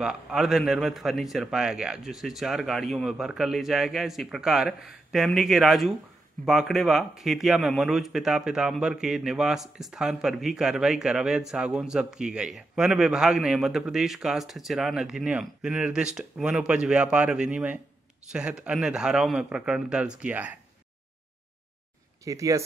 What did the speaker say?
अर्धनिर्मित furniture पाया गया, जिसे 4 गाड़ियों में भरकर ले जाया गया। इसी प्रकार टेमनी के राजू बाकड़े व खेतिया में मनोज पिता पीताम्बर के निवास स्थान पर भी कार्रवाई कर अवैध सागौन जब्त की गई है। वन विभाग ने मध्य प्रदेश काष्ठ चिरान अधिनियम, विनिर्दिष्ट वन उपज व्यापार विनिमय सहित अन्य धाराओं में प्रकरण दर्ज किया है। खेतिया।